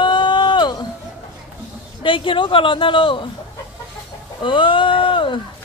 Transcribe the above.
Đây kia nó còn lần nào luôn.